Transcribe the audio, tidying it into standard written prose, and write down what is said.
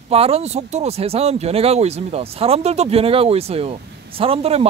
빠른 속도로 세상은 변해가고 있습니다. 사람들도 변해가고 있어요. 사람들의